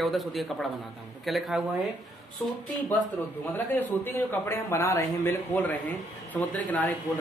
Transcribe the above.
होता है, सूती का कपड़ा बनाता हूँ। तो क्या लिखा हुआ है, सूती वस्त्र उद्योग, मतलब कि जो सूती के जो कपड़े हम बना रहे हैं, मिल खोल रहे हैं, समुद्र किनारे खोल।